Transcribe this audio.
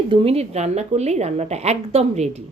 2 minute রান্না করলেই রান্নাটা একদম রেডি।